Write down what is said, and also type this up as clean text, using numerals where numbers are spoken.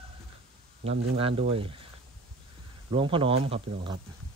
นำทีมงานโดย หลวงพ่อน้อมครับพี่น้องครับ